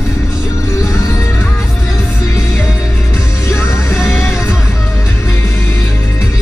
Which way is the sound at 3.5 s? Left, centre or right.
Left.